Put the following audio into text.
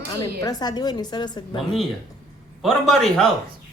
અમે પ્રસાદી હોય ને સરસ જ બને. મમ્મી પરબારી હાવ.